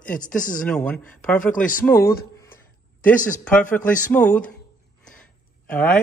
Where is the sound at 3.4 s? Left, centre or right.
Centre.